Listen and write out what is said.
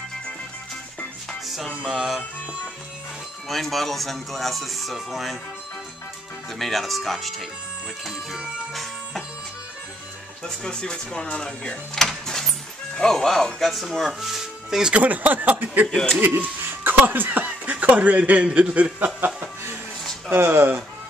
Some wine bottles and glasses of wine. They're made out of Scotch tape. What can you do? Let's go see what's going on out here. Oh wow, we've got some more things going on out here indeed. Caught red-handed.